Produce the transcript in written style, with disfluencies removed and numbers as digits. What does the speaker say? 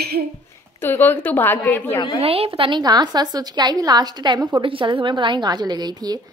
तू भाग गई थी यहाँ पर। नहीं पता नहीं कहाँ सच सोच के आई थी, लास्ट टाइम में फोटो खिंचाते समय पता नहीं कहाँ चले गई थी ये।